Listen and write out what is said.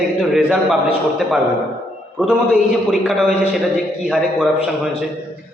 কিন্তু result publish করতে পারবে না। প্রথমত এই যে পরীক্ষাটা হয়েছে সেটা যে কী হারে করাপশান হয়েছে।